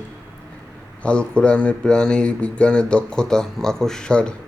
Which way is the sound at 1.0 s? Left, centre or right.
Centre.